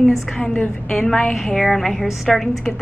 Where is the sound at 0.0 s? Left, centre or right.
Centre.